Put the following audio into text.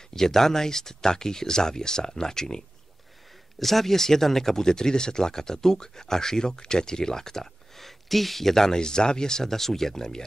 11 takih zavjesa načini. Zavjes jedan neka bude 30 lakata dug, a širok 4 lakta. Tih 11 zavjesa da su jedne mjere.